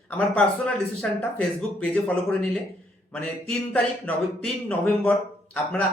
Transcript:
আমার পার্সোনাল ডিসিশনটা ফেসবুক পেজে ফলো করে নিলে, মানে 3 তারিখ 3 নভেম্বর আপনারা।